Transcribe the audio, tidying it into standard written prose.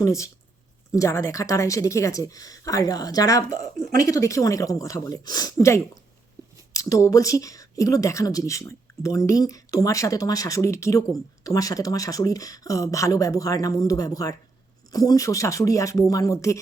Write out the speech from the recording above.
শুনেছি, যারা দেখার তারা এসে দেখে গেছে, আর যারা অনেকে তো দেখেও অনেক রকম কথা বলে। যাই হোক, তো বলছি এগুলো দেখানোর জিনিস নয়। বন্ডিং তোমার সাথে তোমার শাশুড়ির কীরকম, তোমার সাথে তোমার শাশুড়ির ভালো ব্যবহার না মন্দ ব্যবহার, কোন শাশুড়ি আর বৌমার মধ্যে।